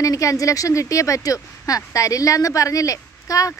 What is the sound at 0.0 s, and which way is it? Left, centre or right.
Speech, left.